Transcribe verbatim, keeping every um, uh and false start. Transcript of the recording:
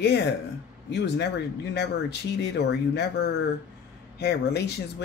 Yeah, you was never, you never cheated or you never had relations with.